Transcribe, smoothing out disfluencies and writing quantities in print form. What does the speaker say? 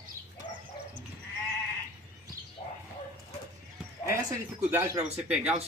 Essa dificuldade para você pegar o